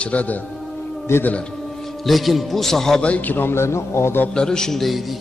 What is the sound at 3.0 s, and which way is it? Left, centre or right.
Speech, left.